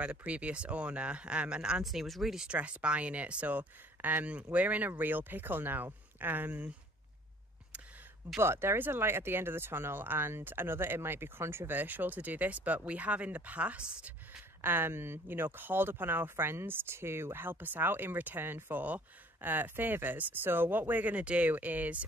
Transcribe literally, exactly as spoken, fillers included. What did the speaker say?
By the previous owner, um, and Anthony was really stressed buying it, so um, we're in a real pickle now. Um, but there is a light at the end of the tunnel, and I know that it might be controversial to do this, but we have in the past, um, you know, called upon our friends to help us out in return for uh, favours. So what we're gonna do is